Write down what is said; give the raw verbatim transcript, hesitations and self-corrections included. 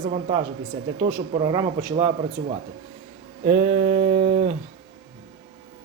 Завантажитися для того, щоб програма почала працювати. Е...